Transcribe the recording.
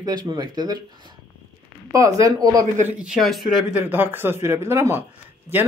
Gerçekleşmemektedir. Bazen olabilir, 2 ay sürebilir, daha kısa sürebilir ama genel